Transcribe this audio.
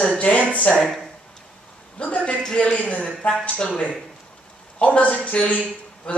Jayanth said, look at it really in a practical way. How does it really,